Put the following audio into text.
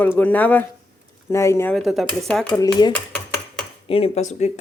Go નાવા, નાઈને આવે તો આપણે સાકર લઈએ. એની પાછું કંઈક.